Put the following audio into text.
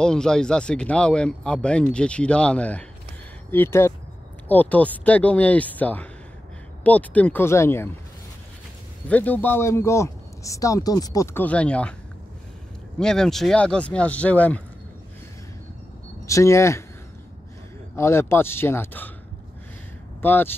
Podążaj za sygnałem, a będzie ci dane. I te oto z tego miejsca, pod tym korzeniem. Wydłubałem go stamtąd spod korzenia. Nie wiem, czy ja go zmiażdżyłem, czy nie, ale patrzcie na to. Patrzcie.